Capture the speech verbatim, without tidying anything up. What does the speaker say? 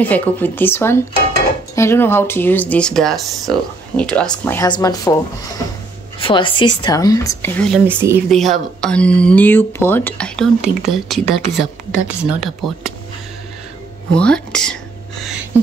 If I cook with this one, I don't know how to use this gas, so I need to ask my husband for for assistance. Let me see if they have a new pot. I don't think that that is a that is not a pot. What?